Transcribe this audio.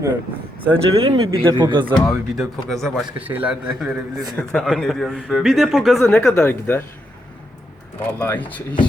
Sence verir mi bir depo gaza? Abi bir depo gaza başka şeyler de verebilir diye tahmin ediyorum. Bir depo gaza ne kadar gider? Vallahi hiç.